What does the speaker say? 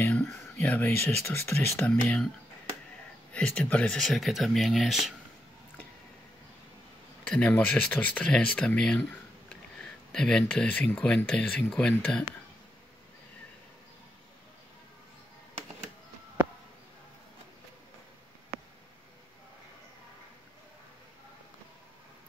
Ya veis estos tres también. Este parece ser que también es. Tenemos estos tres también, de 20, de 50 y de 50.